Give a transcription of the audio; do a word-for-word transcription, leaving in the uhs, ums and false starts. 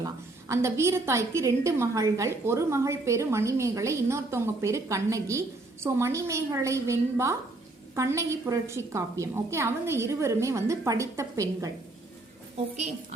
அந்த வீரத்தாய்க்கு ரெண்டு மகள்கள். ஒரு மகள் பேரு மணிமேகலை, இன்னொருத்தவங்க பேரு கண்ணகி. ஸோ மணிமேகலை வெண்பா, கண்ணகி புரட்சி காப்பியம். ஓகே, அவங்க இருவருமே வந்து படித்த பெண்கள். ஓகே.